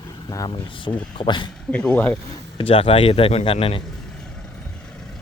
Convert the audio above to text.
น้ำมันสูดเข้าไป ไม่รู้ว่าจากสาเหตุใดเหมือนกันนะนี่